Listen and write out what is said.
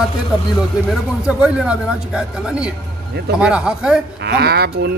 तब्दील होते, मेरे को उनसे कोई लेना देना शिकायत करना नहीं है, हमारा हक है। आप उन।